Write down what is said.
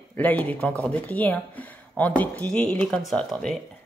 Là, il n'est pas encore déplié, hein. En déplié, il est comme ça. Attendez.